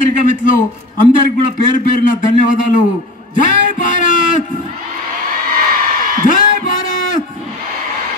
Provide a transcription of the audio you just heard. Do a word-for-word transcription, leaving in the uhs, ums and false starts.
పత్రికా మిత్రులు అందరికి కూడా పేరు పేరున ధన్యవాదాలు. జై భారత్, జై భారత్.